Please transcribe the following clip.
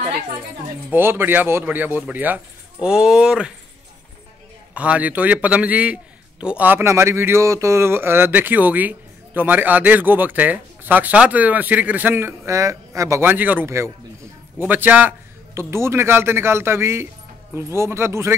बहुत बढ़िया, बहुत बढ़िया, बहुत बढ़िया। और हाँ जी, तो ये पदम जी, तो आपने हमारी वीडियो तो देखी होगी, जो हमारे आदेश गो भक्त है, साक्षात श्री कृष्ण भगवान जी का रूप है वो बच्चा तो दूध निकालते निकालता भी वो मतलब दूसरे।